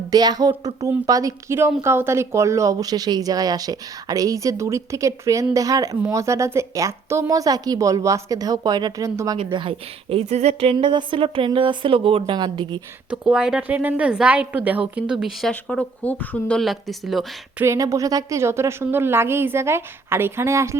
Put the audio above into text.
দেখো একটু টুম্পাদি কিরম কাউতালি করলো অবশেষে এই জায়গায় আসে। আর এই যে দূরের থেকে ট্রেন দেখার মজাটা যে এত মজা কি বলবো। আজকে দেখো কয়টা ট্রেন তোমাকে দেখাই। এই যে যে ট্রেনটা যাচ্ছিলো গোবরডাঙ্গার দিকে। তো কয়টা ট্রেন এনে যায় একটু দেখো, কিন্তু বিশ্বাস করো খুব সুন্দর লাগতেছিল। ট্রেনে বসে থাকতে যতটা সুন্দর লাগে এই জায়গায়, আর এখানে আসলে।